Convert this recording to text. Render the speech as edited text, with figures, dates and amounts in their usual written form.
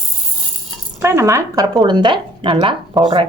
இப்போ நம்ம கருப்பு உளுந்தை நல்லா பவுடராக்கி.